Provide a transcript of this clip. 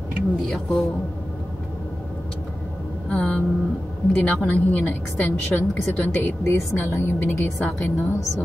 Hindi na ako nanghingi ng extension kasi 28 days nga lang yung binigay sa akin, no? So,